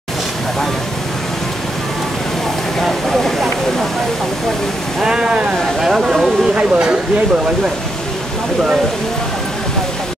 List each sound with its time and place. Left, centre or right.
2.8 s vehicle: centre
5.0 s speech: centre
6.5 s speech: centre